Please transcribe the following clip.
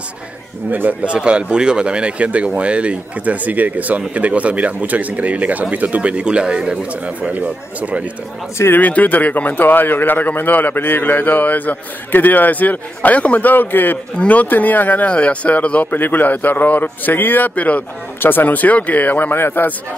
La haces para el público, pero también hay gente como él y gente así que son gente que vos admirás mucho, que es increíble que hayan visto tu película y les guste, ¿no? Fue algo surrealista. Sí, le vi en Twitter que comentó algo, que la recomendó la película y todo eso. ¿Qué te iba a decir? Habías comentado que no tenías ganas de hacer dos películas de terror seguidas, pero ya se anunció que de alguna manera estás